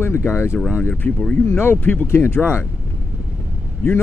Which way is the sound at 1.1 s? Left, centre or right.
Left.